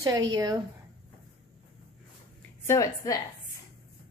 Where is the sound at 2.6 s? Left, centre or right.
Centre.